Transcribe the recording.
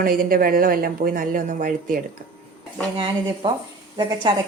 ഇതിന്റെ വെള്ളമെല്ലാം പോയി നല്ലൊന്ന് വഴുത്തിയെടുക്കാം. ഞാനിതിപ്പോൾ ഇതൊക്കെ.